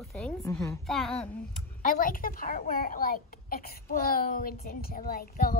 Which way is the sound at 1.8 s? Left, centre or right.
Left.